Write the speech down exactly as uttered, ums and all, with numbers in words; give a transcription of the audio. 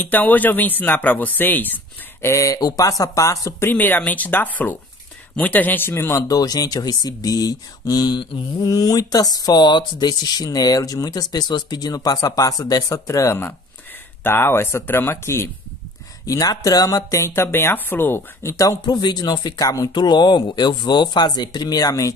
Então hoje eu vim ensinar pra vocês é, o passo a passo primeiramente da flor. Muita gente me mandou, gente, eu recebi um, muitas fotos desse chinelo, de muitas pessoas pedindo passo a passo dessa trama, tá? Ó, essa trama aqui. E na trama tem também a flor. Então, pro vídeo não ficar muito longo, eu vou fazer primeiramente